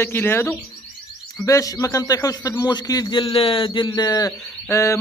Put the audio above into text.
المشاكل هادو باش ما كنطيحوش في المشكل ديال.